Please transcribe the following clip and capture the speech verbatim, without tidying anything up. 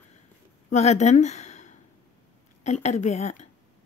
وغدا الأربعاء.